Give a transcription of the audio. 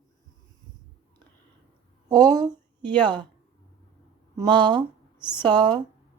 Oya, masa.